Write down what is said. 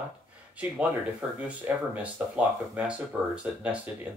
She'd wondered if her goose ever missed the flock of massive birds that nested in